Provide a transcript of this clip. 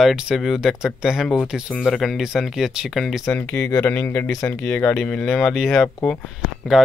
Side से view देख सकते हैं, बहुत ही सुंदर कंडीशन की, अच्छी कंडीशन की, रनिंग कंडीशन की ये गाड़ी मिलने वाली है आपको।